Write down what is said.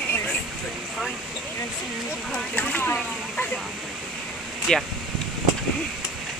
Yeah.